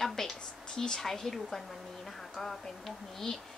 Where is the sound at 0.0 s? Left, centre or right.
Centre.